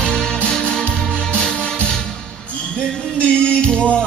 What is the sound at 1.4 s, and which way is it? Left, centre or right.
Music, centre.